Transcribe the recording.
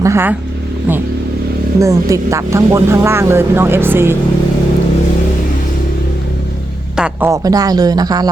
นะคะ นี่1ติดดับทั้งบนทั้งล่างเลยพี่น้อง FC ตัดออกไม่ได้เลยนะคะ